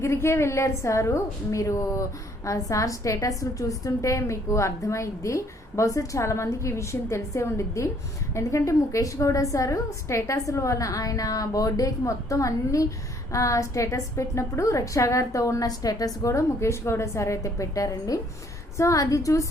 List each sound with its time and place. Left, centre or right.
0.0 s a woman's voice: left